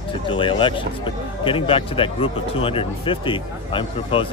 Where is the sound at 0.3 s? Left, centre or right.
Centre.